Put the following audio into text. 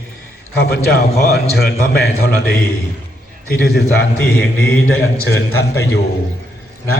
ข้าพเจ้าขออัญเชิญพระแม่ธรณี ที่ในสถานที่แห่งนี้ได้อัญเชิญท่านไปอยู่ณ